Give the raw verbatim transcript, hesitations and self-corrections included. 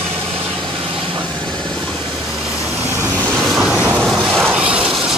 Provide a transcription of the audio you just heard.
(no speech)